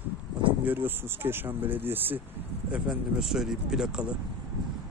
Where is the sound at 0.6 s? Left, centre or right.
Right.